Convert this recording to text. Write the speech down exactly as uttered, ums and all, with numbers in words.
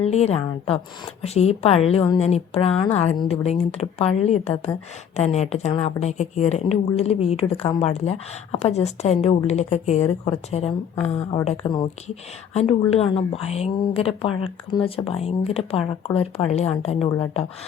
പള്ളിയിലാണ് കേട്ടോ. പക്ഷേ ഈ പള്ളി ഒന്നും ഞാൻ ഇപ്പോഴാണ് അറിയുന്നത്, ഇവിടെ ഇങ്ങനത്തെ ഒരു പള്ളി ഇട്ടത് തന്നെയായിട്ട്. ഞങ്ങൾ അവിടെയൊക്കെ കയറി, എന്റെ ഉള്ളിൽ വീഡിയോ എടുക്കാൻ പാടില്ല. അപ്പോൾ ജസ്റ്റ് അതിന്റെ ഉള്ളിലൊക്കെ കയറി കുറച്ച് നേരം അവിടെയൊക്കെ നോക്കി. അതിന്റെ ഉള്ളിൽ കാണാൻ ഭയങ്കര പഴക്കം എന്ന് വെച്ചാൽ ഭയങ്കര പഴക്കമുള്ളൊരു പള്ളിയാണ് കേട്ടോ അതിന്റെ ഉള്ളിൽ കേട്ടോ.